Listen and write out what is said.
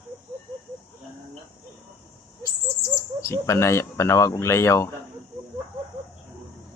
Sig panawag og layaw.